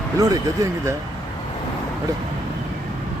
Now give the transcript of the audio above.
ಇಲ್ಲಿ ನೋಡಿ, ಗದ್ದೆ ಹೆಂಗಿದೆ ನೋಡಿ.